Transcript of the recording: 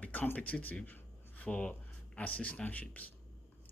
Be competitive for assistantships.